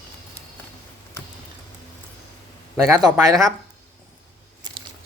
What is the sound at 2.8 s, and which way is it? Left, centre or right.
Speech, centre.